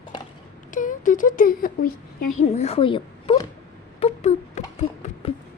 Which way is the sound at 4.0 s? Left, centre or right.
Left.